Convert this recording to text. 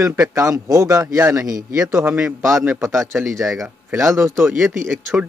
Film पे काम होगा या नहीं, ये तो हमें बाद में पता चल ही जाएगा। फिलहाल दोस्तों ये थी एक छोटी।